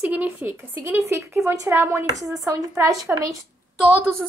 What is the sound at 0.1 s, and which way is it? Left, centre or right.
A woman's voice, right.